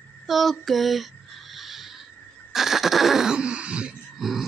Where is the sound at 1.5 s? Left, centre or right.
Centre.